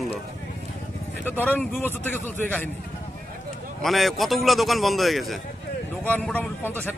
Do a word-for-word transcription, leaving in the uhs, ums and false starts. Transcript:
এটা ধরেন দু বছর থেকে চলছে এই কাহিনী। মানে কতগুলো দোকান বন্ধ হয়ে গেছে? দোকান মোটামুটি পঞ্চাশ ষাট।